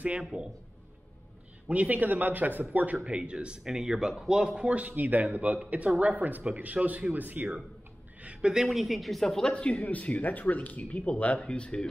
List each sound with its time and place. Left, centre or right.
0.2 s speech: centre
1.7 s speech: right
8.2 s a sound: centre
8.6 s speech: centre
9.5 s speech: left